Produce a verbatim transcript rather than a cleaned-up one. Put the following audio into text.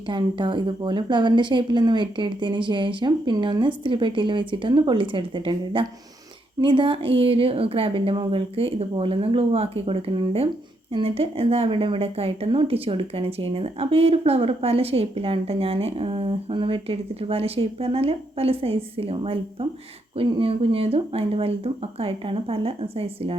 കേട്ടോ. ഇതുപോലെ ഫ്ലവറിന്റെ ഷേപ്പിലൊന്ന് വെട്ടിയെടുത്തതിന് ശേഷം പിന്നെ ഒന്ന് ഇസ്തിരിപ്പെട്ടിയിൽ വെച്ചിട്ടൊന്ന് പൊള്ളിച്ചെടുത്തിട്ടുണ്ട് കേട്ടോ. ഇനി ഇതാ ഈ ഒരു ക്രാബിന്റെ മുകൾക്ക് ഇതുപോലൊന്ന് ഗ്ലൂ ആക്കി കൊടുക്കുന്നുണ്ട്. എന്നിട്ട് ഇതാ അവിടെ ഇവിടെയൊക്കെ ആയിട്ടൊന്ന് ഒട്ടിച്ചു കൊടുക്കുകയാണ് ചെയ്യുന്നത്. അപ്പോൾ ഈ ഒരു ഫ്ലവർ പല ഷേപ്പിലാണ് കേട്ടോ ഞാൻ ഒന്ന് വെട്ടിയെടുത്തിട്ട്, പല ഷേപ്പ് പറഞ്ഞാൽ പല സൈസിലും വലിപ്പം കുഞ്ഞു കുഞ്ഞതും അതിന്റെ വലുതും ഒക്കെ ആയിട്ടാണ് പല സൈസിലാണ്.